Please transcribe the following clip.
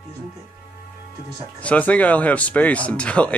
So I think I'll have space until